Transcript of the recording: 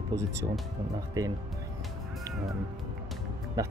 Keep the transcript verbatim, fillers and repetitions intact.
Position und nach den, ähm, nach